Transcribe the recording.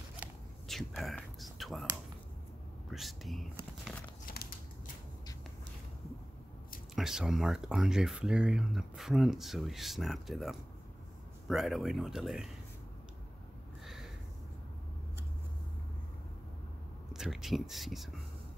Two packs, 12. Pristine. I saw Marc-Andre Fleury on the front, so we snapped it up right away, no delay. 13th season.